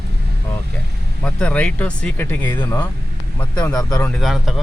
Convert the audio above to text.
Okay, ಮತ್ತು right C cutting ಇದೂ. ಮತ್ತೆ ಒಂದು ಅರ್ಧ ರೌಂಡ್ ನಿಧಾನ ತಗೋ.